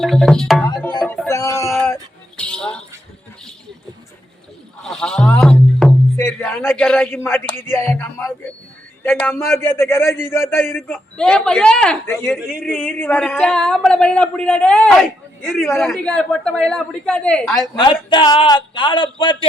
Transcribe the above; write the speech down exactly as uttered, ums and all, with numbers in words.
Sir. ஆஹா, சரியான கராக்கி மாட்டிக்கிதியா எங்க அம்மாவுக்கு. எங்க அம்மாவுக்கு ஏத்த கராக்கி இதுவா தான் இருக்கும். டேய் பையன். இரு, இரு இரு வரேன். புடிச்ச ஆம்பளை பையனா புடிடா டேய். ஏய், இரு வரேன். நொண்டிக்காய் பொட்ட பையனா பிடிக்காதே. மத்தா காலை பார்த்து.